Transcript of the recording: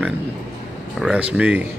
And arrest me.